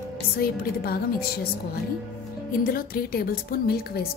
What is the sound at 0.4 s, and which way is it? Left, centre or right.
Speech, left.